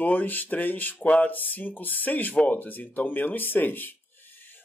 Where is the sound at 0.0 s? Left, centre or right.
Left.